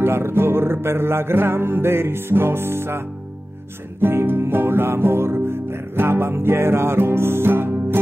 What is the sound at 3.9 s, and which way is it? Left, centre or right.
Music, right.